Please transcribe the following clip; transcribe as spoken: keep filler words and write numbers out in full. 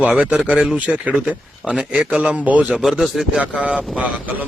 વાવેતર કરેલું છે ખેડૂતે અને એ કલમ બહુ જબરદસ્ત રીતે આખા કલમ.